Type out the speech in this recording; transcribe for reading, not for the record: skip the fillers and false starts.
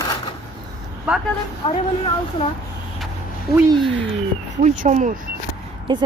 Bakalım arabanın altına. Uy, full çamur. Neyse.